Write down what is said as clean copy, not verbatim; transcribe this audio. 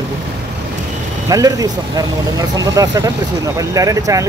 നല്ലൊരു ദിവസം നേർന്നുകൊണ്ട് നിങ്ങളുടെ സ്വന്തം ദാസേട്ടൻ തൃശ്ശൂരിൽ നിന്ന്. അപ്പോൾ എല്ലാവരും എന്റെ ചാനൽ.